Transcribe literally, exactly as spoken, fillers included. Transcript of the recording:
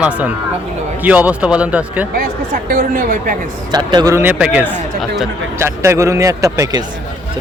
আছেন? কি অবস্থা বলেন তো আজকে? ভাই, আজকে চারটে গরু নিয়ে ভাই প্যাকেজ। চারটা গরু নিয়ে প্যাকেজ। আচ্ছা, চারটা গরু নিয়ে একটা প্যাকেজ।